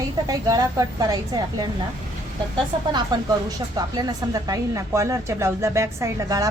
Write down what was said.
इथं काही गळा कट करायचा आहे आपल्याला, तर तसं पण आपण करू शकतो. आपल्याला समजा काहींना कॉलरच्या ब्लाऊजला बॅक साईडला गळा.